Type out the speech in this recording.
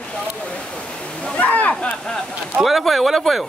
Huele fuego, huele fuego.